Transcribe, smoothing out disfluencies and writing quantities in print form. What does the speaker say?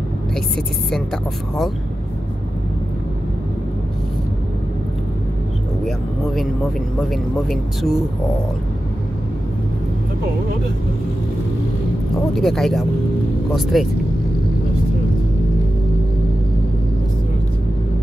The city center of Hull. So we are moving, moving, moving, moving to Hull. Oh, dibịa ka anyị ga-agba. Go straight. Straight. Straight.